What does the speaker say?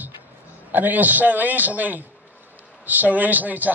And it is so easily to